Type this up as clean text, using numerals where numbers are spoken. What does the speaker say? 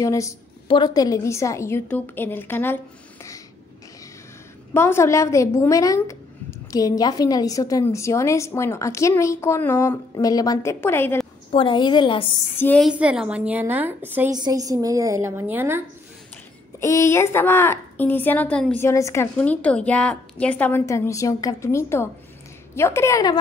Por Televisa y YouTube en el canal. Vamos a hablar de Boomerang, quien ya finalizó transmisiones. Bueno, aquí en México no, me levanté por ahí de las 6 de la mañana, 6, 6:30 de la mañana. Y ya estaba iniciando transmisiones Cartoonito, ya estaba en transmisión Cartoonito. Yo quería grabar.